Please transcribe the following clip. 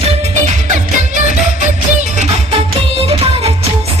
అద్దంలో నువ్వొచ్చి అబ్బ తీరు పార చూస్తే.